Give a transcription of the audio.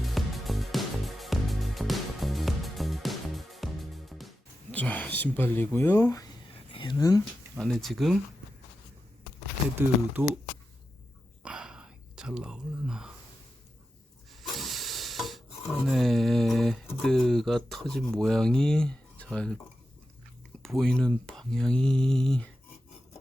자, 신발리고요. 얘는 안에 지금 헤드도 잘 나오려나. 안에 헤드가 터진 모양이 잘 보이는 방향이.